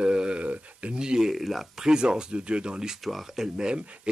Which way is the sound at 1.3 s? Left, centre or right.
Centre.